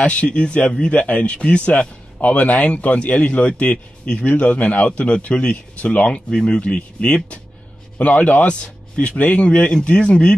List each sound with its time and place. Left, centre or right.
0.0 s speech: left